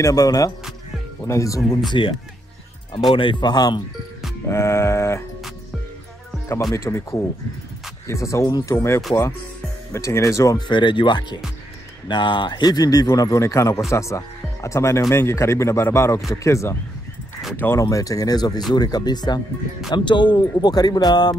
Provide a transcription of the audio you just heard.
Ambayo unaizungumzia ambayo unaifahamu kama mito mikuu. Lakini sasa huu mto umewekwa, umetengenezewa mfereji wake, na hivi ndivyo unavyoonekana kwa sasa. Hata maeneo mengi karibu na barabara ukitokeza utaona umetengenezwa vizuri kabisa, na mto huu upo karibu na